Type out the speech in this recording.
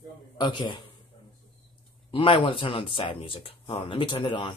Okay. You might want to turn on the sad music. Hold on, let me turn it on.